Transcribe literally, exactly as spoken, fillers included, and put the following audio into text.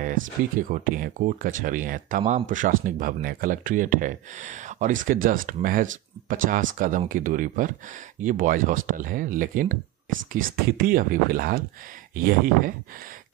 S P के कोठी है, कोर्ट कचहरी है, तमाम प्रशासनिक भवन है, कलेक्ट्रेट है और इसके जस्ट महज पचास कदम की दूरी पर ये बॉयज़ हॉस्टल है। लेकिन इसकी स्थिति अभी फ़िलहाल यही है।